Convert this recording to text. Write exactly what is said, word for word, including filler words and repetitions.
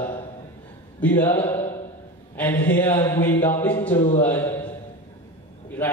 Builder, and here we don't need to uh,